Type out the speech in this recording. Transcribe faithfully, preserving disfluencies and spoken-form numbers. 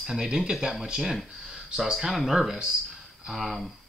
And they didn't get that much in. So I was kind of nervous. Um,